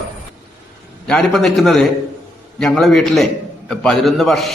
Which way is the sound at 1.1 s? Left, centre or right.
Centre.